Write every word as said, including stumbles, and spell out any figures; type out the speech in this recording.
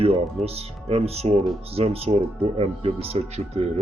Діагноз М сорок, з М сорок по М п'ятдесят чотири.